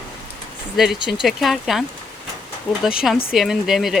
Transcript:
Sizler için çekerken burada şemsiyemin demiri.